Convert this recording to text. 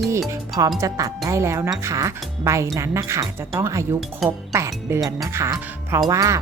ที่พร้อมจะตัดได้แล้วนะคะ ใบนั้นนะคะจะต้องอายุครบ 8 เดือนนะคะ เพราะว่า